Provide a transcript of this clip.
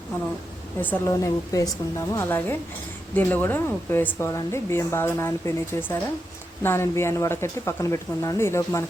మనం ఎసరులోనే ఉప్పు వేసుకుంటాము, అలాగే దీనిలో కూడా ఉప్పు వేసుకోవాలండి. బియ్యం బాగా నానిపోయినాయి చూసారా. నానిన బియ్యాన్ని వడకట్టి పక్కన పెట్టుకుందామండి. ఈలోపు మనకు